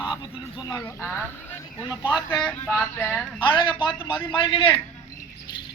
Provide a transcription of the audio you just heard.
ஆபத்துன்னு சொன்னாங்க. உன்னை பார்த்தேன், அழகை பார்த்து மதி மயங்கினேன்.